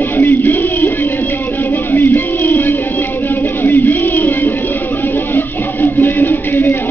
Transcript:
Me you, crank that soul, now why me you? Crank that soul, now why me you? Crank that soul, now why me? Clean up in it.